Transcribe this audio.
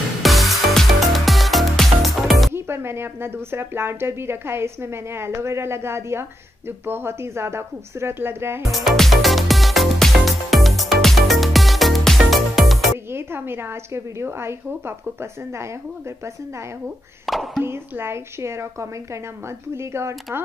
और यहीं पर मैंने अपना दूसरा प्लांटर भी रखा है, इसमें मैंने एलोवेरा लगा दिया जो बहुत ही ज़्यादा खूबसूरत लग रहा है। तो ये था मेरा आज का video. I hope आपको पसंद आया हो। अगर पसंद आया हो तो please like, share और कमेंट करना मत भूलिएगा। और हाँ,